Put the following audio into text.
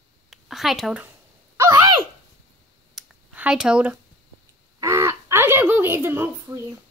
Hi, Toad. Oh, hey! Hi, Toad. I gotta go get the moat for you.